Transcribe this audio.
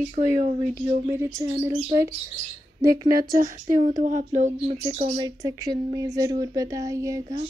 कोई और वीडियो मेरे चैनल पर देखना चाहते हो तो आप लोग मुझे कमेंट सेक्शन में ज़रूर बताइएगा।